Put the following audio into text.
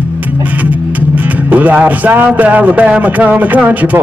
Well, out of South Alabama come a country boy.